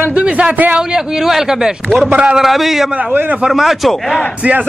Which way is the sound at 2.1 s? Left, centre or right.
Right.